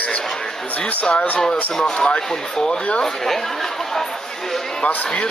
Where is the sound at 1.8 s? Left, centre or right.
Left.